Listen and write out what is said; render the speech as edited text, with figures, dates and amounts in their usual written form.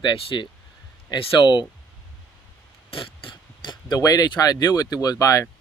That shit. And so the way they try to deal with it was by